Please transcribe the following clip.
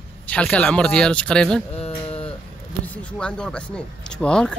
شحال كان العمر ديالو تقريبا؟ دريسي شو عنده 4 سنين. تبارك.